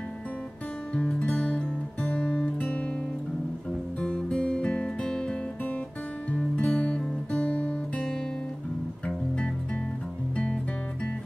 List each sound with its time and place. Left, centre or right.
0.9 s music: left
4.0 s music: centre
6.3 s guitar: left